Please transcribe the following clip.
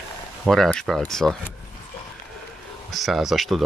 Varázspálca, a 100-ast oda.